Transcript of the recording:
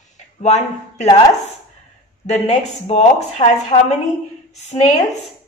1 plus. The next box has how many snails?